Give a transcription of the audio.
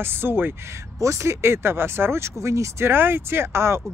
Росой. После этого сорочку вы не стираете, а